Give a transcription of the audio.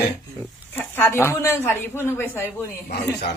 ขาดอีกผู้หนึ่ง ขาดอีกผู้หนึ่งไปไสผู้นี่ บ่าวอีสาน